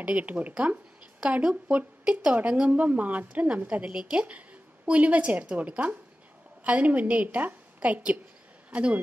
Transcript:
കടുകിട്ട് കൊടുക്കാം. കടു പൊട്ടി തുടങ്ങുമ്പോൾ മാത്രം നമുക്കതിലേക്ക് ഉലുവ ചേർത്ത് കൊടുക്കാം. അതിന് മുന്നേ ഇട്ടാൽ കയ്ക്കും. അതുകൊണ്ട്.